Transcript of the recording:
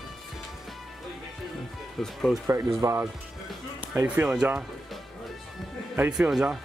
Those post-practice vibes. How you feeling, John? How you feeling, John?